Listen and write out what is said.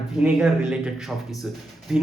Vinegar related সব কিছু।